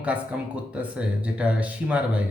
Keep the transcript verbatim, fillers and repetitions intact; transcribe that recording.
কাজকাম করতেছে যেটা সীমার বাইরে।